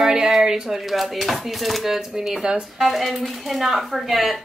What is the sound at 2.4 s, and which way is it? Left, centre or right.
Speech, centre.